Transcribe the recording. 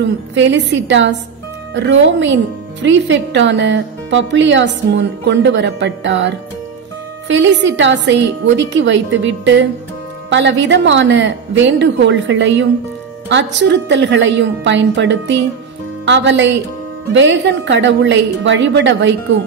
ஃபெலிசிட்டாஸ் ரோமின் பிரீஃபெக்டான பப்ளியாஸ் முன் கொண்டு வரப்பட்டார். ஃபெலிசிட்டாஸை ஒதுக்கி வைத்துவிட்டு பலவிதமான வேண்டுகோள்களையும் அச்சுறுத்தல்களையும் பயன்படுத்தி அவளை வேகன் கடவுளை வழிபட வைக்கும்.